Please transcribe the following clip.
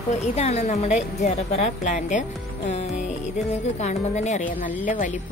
അപ്പോൾ ഇതാണ് നമ്മുടെ ജെർബറ പ്ലാന്റ്. ഇത് നിങ്ങൾക്ക് കാണുമ്പോൾ തന്നെ അറിയാം, നല്ല വലിപ്പം.